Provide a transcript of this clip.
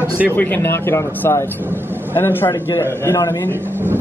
See if we can knock it on its side. And then try to get it, you know what I mean?